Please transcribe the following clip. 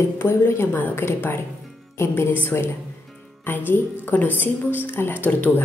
Del pueblo llamado Querepar, en Venezuela. Allí conocimos a las tortugas.